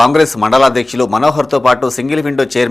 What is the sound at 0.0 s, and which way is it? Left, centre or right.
A man's voice, centre.